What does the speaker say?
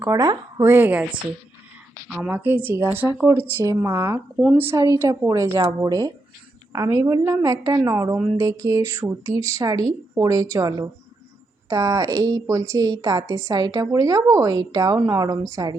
করা হয়ে গেছে। আমাকে জিজ্ঞাসা করছে, মা কোন শাড়িটা পরে যাবো রে? আমি বললাম একটা নরম দেখে সুতির শাড়ি পরে চলো। তা এই বলছে এই তাঁতের শাড়িটা পরে যাবো, এটাও নরম শাড়ি।